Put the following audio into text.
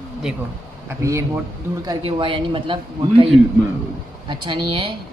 देखो अभी ये बोर्ड धूल करके हुआ है, यानी मतलब बोर्ड का ये अच्छा नहीं है।